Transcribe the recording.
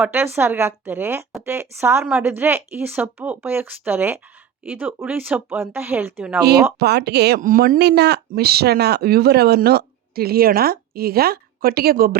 Mutton ಸಾರಿಗೆ ಹಾಕ್ತಾರೆ. ಮತ್ತೆ ಸಾರು ಮಾಡಿದ್ರೆ ಈ ಸೊಪ್ಪು ಉಪಯೋಗಿಸ್ತಾರೆ. ಇದು ಹುಳಿ ಸೊಪ್ಪು ಅಂತ ಹೇಳ್ತೀವಿ ನಾವು. ಈ ಪಾಟ್ಗೆ ಮಣ್ಣಿನ ಮಿಶ್ರಣ ವಿವರವನ್ನು ತಿಳಿಯೋಣ. ಈಗ ಕೊಟ್ಟಿಗೆ ಗೊಬ್ಬರ.